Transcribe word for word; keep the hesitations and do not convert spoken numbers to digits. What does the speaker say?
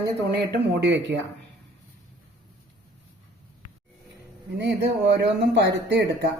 തുണിയിട്ട് മൂടി വയ്ക്കുക. ഇനി ഇത് ഓരോന്നും പരത്തി എടുക്കാം.